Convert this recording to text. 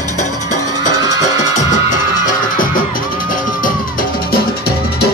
(no speech)